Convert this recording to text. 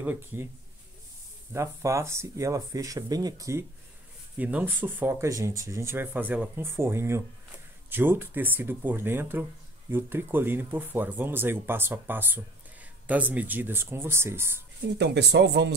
Aqui da face e ela fecha bem aqui e não sufoca a gente. A gente vai fazer ela com forrinho de outro tecido por dentro e o tricoline por fora. Vamos aí o passo a passo das medidas com vocês. Então, pessoal, vamos